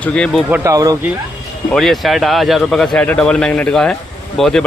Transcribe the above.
चुकी है बूफर टावरों की। और ये सेट आया 1000 रुपये का सेट है, डबल मैग्नेट का है, बहुत ही।